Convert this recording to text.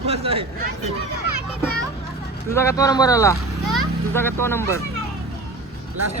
तुझा का तो नंबर आला? तुझा का तो नंबर?